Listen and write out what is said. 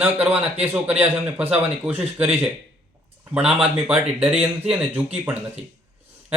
ન કરવાના કેસો કર્યા છે, અમને ફસાવવાની કોશિશ કરી છે, પણ આમ આદમી પાર્ટી ડરી નથી અને ઝૂકી પણ નથી.